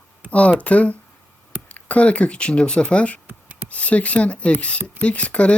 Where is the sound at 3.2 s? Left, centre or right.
Right.